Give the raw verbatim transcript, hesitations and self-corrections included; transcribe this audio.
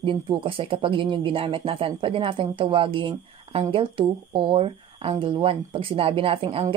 Din po kasi kapag yun yung ginamit natin. Pwede natin tawagin angle two or angle one. Pag sinabi natin angle